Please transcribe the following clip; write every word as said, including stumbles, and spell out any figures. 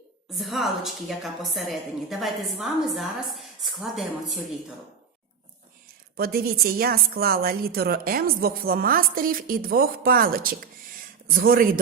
З галочки, яка посередині. Давайте з вами зараз складемо цю літеру. Подивіться, я склала літеру М з двох фломастерів і двох паличок. Згори.